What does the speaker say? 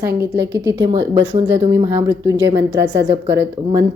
सांगितलं की तिथे बसून जर तुम्ही महामृत्युंजय मंत्राचा जप करत.